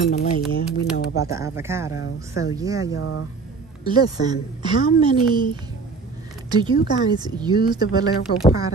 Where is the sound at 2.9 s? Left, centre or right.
Left.